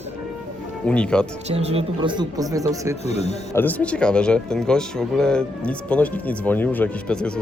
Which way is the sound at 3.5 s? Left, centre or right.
Centre.